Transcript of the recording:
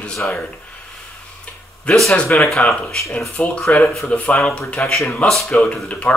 Desired. This has been accomplished, and full credit for the final protection must go to the Department.